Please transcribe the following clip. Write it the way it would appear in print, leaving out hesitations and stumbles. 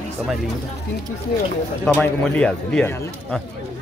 तपाईँ लिनु त, तपाईँको म लिइहाल्छु, लिइहाल्छु।